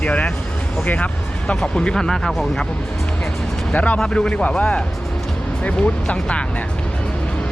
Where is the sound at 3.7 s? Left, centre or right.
Left.